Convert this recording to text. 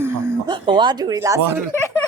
ဘဝတူတွေလားစု။